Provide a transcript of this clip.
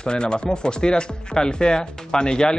Στον 1 βαθμό, Φωστήρας, Καλλιθέα, Παναιγιάλειο.